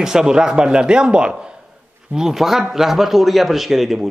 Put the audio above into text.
Bu rahbarlarda ham bor. Bu faqat rahbar to'g'ri gapirish kerak deb.